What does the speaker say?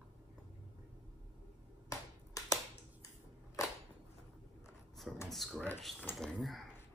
So it won't scratch the thing.